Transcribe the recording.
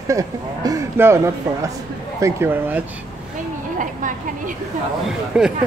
No, not for us. Thank you very much. ไม่มีอะไรมาแค่นี้